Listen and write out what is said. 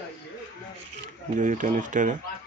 जो ये ट्रांजिस्टर है।